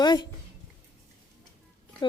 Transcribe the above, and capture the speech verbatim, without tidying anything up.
Oi.